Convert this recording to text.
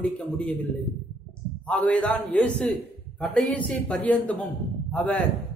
முடிக்க முடியவில்லை. ஆகவேதான் இயேசு கடைசி பரியந்தமும் அவர்